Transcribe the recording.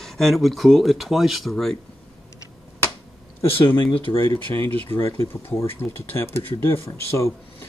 And it would cool at twice the rate, assuming that the rate of change is directly proportional to temperature difference. So